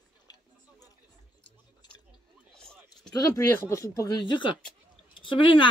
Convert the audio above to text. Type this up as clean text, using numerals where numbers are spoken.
Кто там приехал? Погляди-ка. Сабрина.